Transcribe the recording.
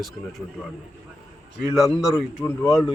చేసుకున్నటువంటి వాళ్ళు, వీళ్ళందరూ ఇటువంటి వాళ్ళు.